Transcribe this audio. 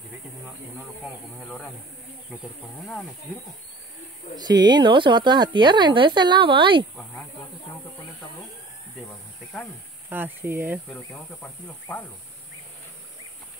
Y ve que si no lo pongo como es el Lorena, meter por nada me sirve. Sí, no, se va toda esa tierra, entonces se lava ahí. Ajá, entonces tengo que poner el tablón debajo de este caño. Así es. Pero tengo que partir los palos.